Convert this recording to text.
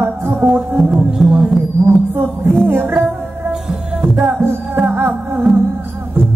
ชบุตร สุดที่รัก กะอึกกะอัก